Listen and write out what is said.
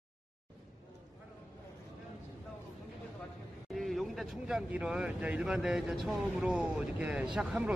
용인대 총장기를 이제 일반대 이제 처음으로 이렇게 시작함으로.